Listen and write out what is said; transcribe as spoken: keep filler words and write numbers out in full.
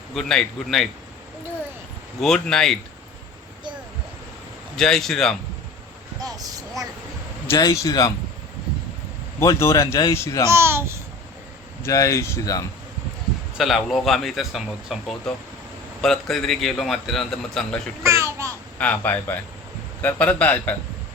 Good night, good night, good night. जय श्रीराम, जय श्रीराम. बोल जोरान, जय श्रीराम, जय श्रीराम. चला, vlog आम्ही इथेच संपव संपवतो. परत कधीतरी गेलो मात्र नंतर मग चांगला शूट करेल. हां, बाय बाय कर परत, बाय बाय.